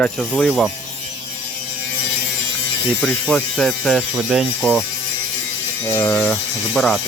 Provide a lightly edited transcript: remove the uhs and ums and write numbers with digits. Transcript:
Гаряча злива. І прийшлося все це швиденько збирати.